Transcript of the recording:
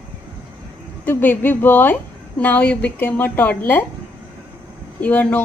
To baby boy, now you became a toddler. You are no.